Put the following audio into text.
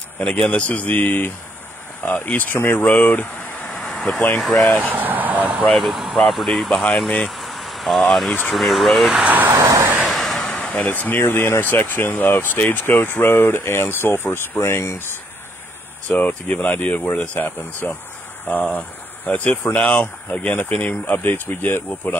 And again, this is the East Tremere Road. The plane crashed on private property behind me on East Tremere Road. And it's near the intersection of Stagecoach Road and Sulphur Springs. So to give an idea of where this happened. So that's it for now. Again, if any updates we get, we'll put on.